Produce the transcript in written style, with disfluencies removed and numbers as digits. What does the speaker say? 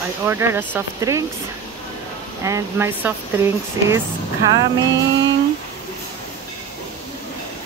I ordered a soft drinks and my soft drinks is coming.